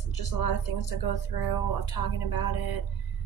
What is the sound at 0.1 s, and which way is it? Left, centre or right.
A woman's voice, left.